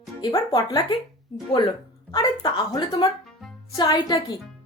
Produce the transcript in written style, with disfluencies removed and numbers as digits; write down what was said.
এবার পটলাকে বলল, আরে তাহলে তোমার চাইটা কি?